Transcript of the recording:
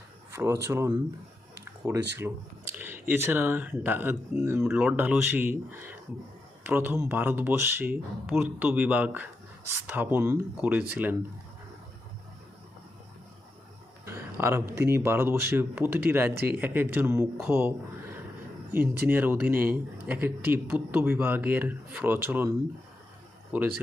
প্রচলন করেছিল। এছাড়া লর্ড ডালহৌসি প্রথম ভারতবর্ষে পূর্ত বিভাগ স্থাপন করেছিলেন। আর তিনি ভারতবর্ষের প্রতিটি রাজ্যে এক একজন মুখ্য ইঞ্জিনিয়ার অধীনে এক একটি পূর্ত বিভাগের প্রচলন করেছিলেন।